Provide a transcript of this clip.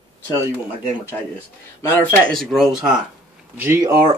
Tell you what my gamer tag is. Matter of fact, it's Groves High. Groveshigh.